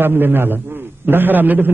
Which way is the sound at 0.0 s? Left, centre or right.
Right.